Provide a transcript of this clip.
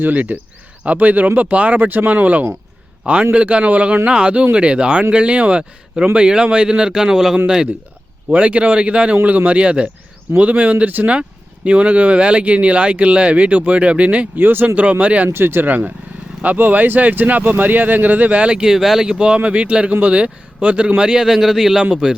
சொல்லிட்டு. அப்போ இது ரொம்ப பாரபட்சமான உலகம். ஆண்களுக்கான உலகம்னா அதுவும் கிடையாது. ஆண்கள்லேயும் ரொம்ப இளம் வயதினருக்கான உலகம் தான் இது. உழைக்கிற வரைக்கும் தான் உங்களுக்கு மரியாதை. முதுமை வந்துருச்சுன்னா நீ உனக்கு வேலைக்கு நீ லாய்க்கு இல்லை, வீட்டுக்கு போயிடு அப்படின்னு use and throw மாதிரி அனுப்பிச்சி வச்சிடுறாங்க. அப்போது வயசாகிடுச்சுன்னா அப்போ மரியாதைங்கிறது வேலைக்கு போகாமல் வீட்டில் இருக்கும்போது ஒருத்தருக்கு மரியாதைங்கிறது இல்லாமல் போயிடுது.